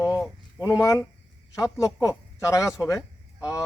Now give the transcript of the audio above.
অনুমান 7 লক্ষ চারা গাছ হবে।